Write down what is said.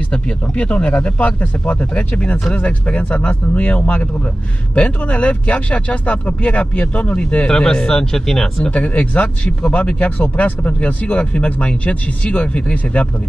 Există pieton. Pietonul era departe, se poate trece, bineînțeles, la experiența noastră nu e o mare problemă. Pentru un elev, chiar și această apropiere a pietonului de Trebuie să încetinească. Exact, și probabil chiar să oprească, pentru că el sigur ar fi mers mai încet și sigur ar fi trebuit să-i dea prioritate.